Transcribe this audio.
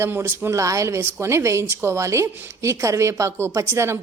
3 స్పూన్ల ఆయిల్ వేసుకొని వేయించుకోవాలి. ఈ కరివేపాకు పచ్చిదనం.